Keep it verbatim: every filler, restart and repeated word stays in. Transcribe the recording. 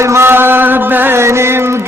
Benim.